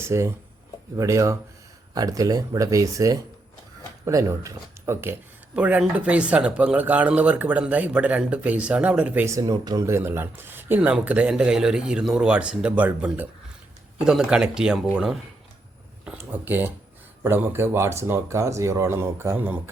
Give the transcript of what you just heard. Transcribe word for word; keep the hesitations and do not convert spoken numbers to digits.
ഇവിടെയോ അടുത്തിൽ ഇവിടെ ഫേസ്, ഇവിടെ ന്യൂട്രൽ. ഓക്കെ, അപ്പോൾ രണ്ട് ഫേസാണ്. ഇപ്പോൾ നിങ്ങൾ കാണുന്നവർക്ക് ഇവിടെ എന്താ, ഇവിടെ രണ്ട് ഫേസാണ്, അവിടെ ഒരു ഫേസ് ന്യൂട്രൽ ഉണ്ട് എന്നുള്ളതാണ്. ഇനി നമുക്കിത് എന്റെ കയ്യിലൊരു ഇരുന്നൂറ് വാട്ട്സിന്റെ ബൾബുണ്ട്. ഇതൊന്ന് കണക്ട് ചെയ്യാൻ പോകണം. ഓക്കെ, ഇവിടെ നമുക്ക് വാട്ട്സ് നോക്കാം, സീറോ ആണ് നോക്കാം നമുക്ക്.